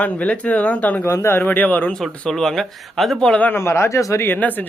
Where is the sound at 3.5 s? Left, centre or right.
Left.